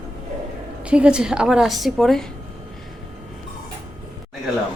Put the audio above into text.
ঠিক আছে, আবার আসছি পরে। গেলাম।